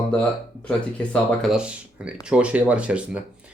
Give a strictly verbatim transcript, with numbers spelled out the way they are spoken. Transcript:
Pratik hesaba kadar hani çoğu şey var içerisinde.